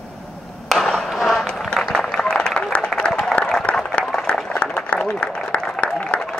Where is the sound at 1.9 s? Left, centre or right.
Centre.